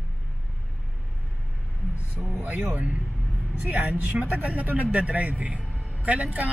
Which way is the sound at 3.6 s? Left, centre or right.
Right.